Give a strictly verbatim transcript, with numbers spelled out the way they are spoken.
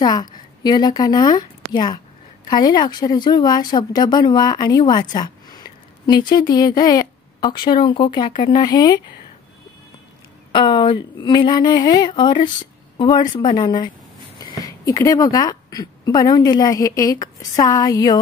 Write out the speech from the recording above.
सा, यला काना या. खालील अक्षरे जुळवा, शब्द बनवा आणि वाचा. नीचे दिए गए अक्षरों को क्या करना है? आ, मिलाना है और वर्ड्स बनाना है. इकडे बघा, बनवून दिलं आहे एक सा य.